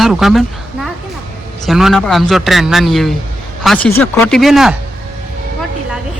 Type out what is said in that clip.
સારું કાં બેન? ના, કે ના. જેનો ના, આમ જો ટ્રેન નાની એવી હાસી છે, ખોટી બેન? હા. ખોટી લાગે.